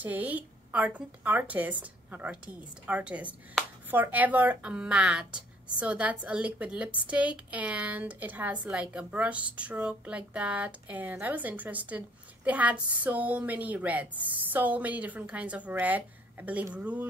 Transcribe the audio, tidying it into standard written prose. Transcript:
Artist, not Artiste, Artist Forever Matte. So that's a liquid lipstick, and it has like a brush stroke like that. And I was interested. They had so many reds, so many different kinds of red. I believe rouge.